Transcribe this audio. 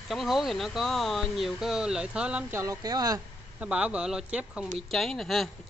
Chống hú thì nó có nhiều cái lợi thế lắm cho loa kéo ha. Nó bảo vệ loa chép không bị cháy nè ha.